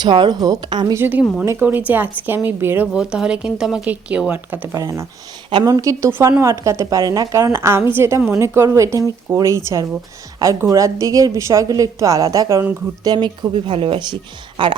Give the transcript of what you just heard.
ঝড় হোক, আমি যদি মনে করি যে আজকে আমি বেরোবো, তাহলে কিন্তু আমাকে কেউ আটকাতে পারে না, এমনকি তুফানও আটকাতে পারে না। কারণ আমি যেটা মনে করবো এটা আমি করেই ছাড়বো। আর ঘোরার দিকের বিষয়গুলো একটু আলাদা, কারণ ঘুরতে আমি খুবই ভালোবাসি। আর